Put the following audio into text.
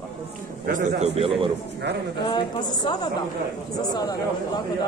Ostajete u Bjelovaru? Pa za sada da. Za sada da. Tako da.